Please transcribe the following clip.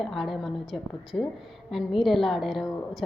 ఆడామని చెప్పొచ్చు. అండ్ మీరు ఎలా ఆడారో.